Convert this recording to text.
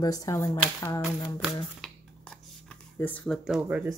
Telling my pile number. This flipped over. Just